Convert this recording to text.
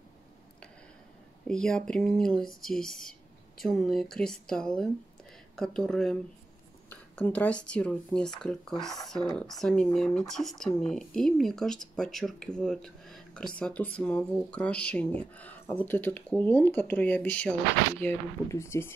Я применила здесь темные кристаллы, которые контрастируют несколько с самими аметистами и, мне кажется, подчеркивают красоту самого украшения. А вот этот кулон, который я обещала, что я его буду здесь